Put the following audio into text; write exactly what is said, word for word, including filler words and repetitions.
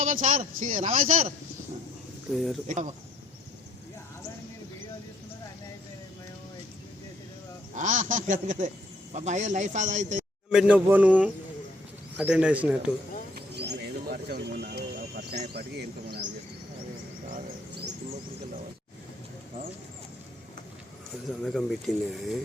Sir, రావా sir. Clear. ఆ, కదా కదా పాపం అయ్యో లైఫ్ అది అయితే. పెట్టిన ఫోను అటెండ్ చేసినట్టు. ఏదో పరిచయం మొన్న పరిచయం అయ్యేపాటికి ఇంకా మొన్న చేస్తున్నాం. సంతకం పెట్టింది.